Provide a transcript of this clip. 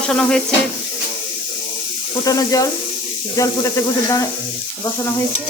বসানো হয়েছে ফুটানো জল, জল ফুটাতে বসানো হয়েছে।